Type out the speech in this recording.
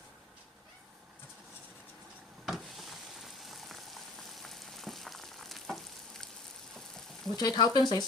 หัวไชเท้าเป็นใ